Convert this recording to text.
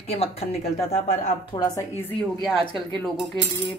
के मक्खन निकलता था, पर अब थोड़ा सा इजी हो गया आजकल के लोगों के लिए।